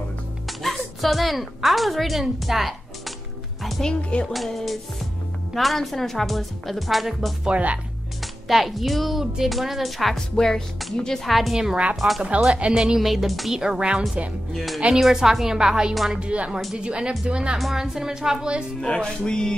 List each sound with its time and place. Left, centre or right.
0.5 s a woman's voice: centre
3.8 s speech: centre
4.3 s a woman's voice: centre
7.4 s speech: right
8.5 s a woman's voice: centre
10.1 s speech: centre
11.2 s a woman's voice: centre
11.5 s a woman's voice: centre
13.6 s a woman's voice: centre
14.5 s a woman's voice: centre; by 17.6 s right
17.6 s a woman's voice: centre
18.8 s speech: centre